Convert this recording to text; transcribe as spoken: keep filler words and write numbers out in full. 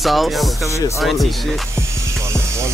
Sauce. Yeah, I'm coming. R T shit.